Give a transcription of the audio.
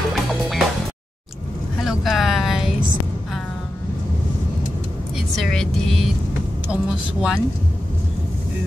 Hello guys, it's already almost 1. We